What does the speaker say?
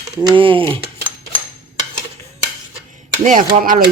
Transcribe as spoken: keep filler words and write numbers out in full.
นี่ เนี่ยความอร่อย